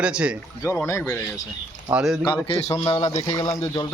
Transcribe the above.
বেড়েছে? জল অনেক বেড়ে গেছে। আর এদিকে কালকে সন্ধ্যাবেলা দেখে গেলাম যে জলটা।